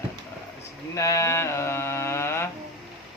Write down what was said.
Sige na. Ah.